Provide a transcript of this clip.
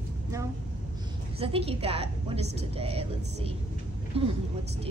No? Because I think you've got, what is today? Let's see. What's due?